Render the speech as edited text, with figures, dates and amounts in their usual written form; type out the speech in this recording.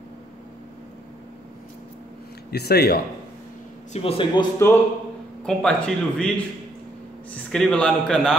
Isso aí, ó. Se você gostou, compartilhe o vídeo, se inscreva lá no canal.